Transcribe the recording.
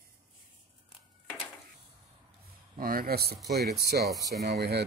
Alright, that's the plate itself. So now we head